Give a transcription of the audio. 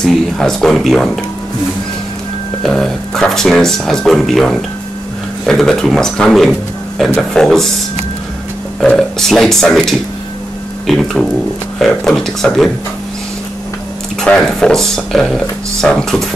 Has gone beyond. Craftiness has gone beyond, and that we must come in and force slight sanity into politics again, try and force some truthful.